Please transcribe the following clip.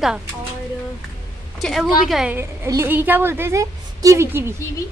का। और वो भी क्या है, ये क्या बोलते हैं इसे, कीवी। कीवी।